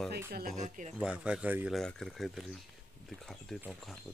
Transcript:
बहुत वाईफाई का ये लगा के रखा है इधर ही, दिखा देता हूँ कहाँ पर।